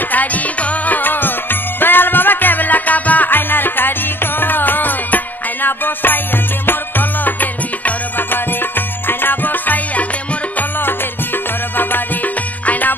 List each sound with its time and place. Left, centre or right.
0.1 s music: left
11.7 s music: left